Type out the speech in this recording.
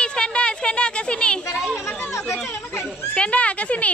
Iskandar, Iskandar kat sini. Iskandar kat sini.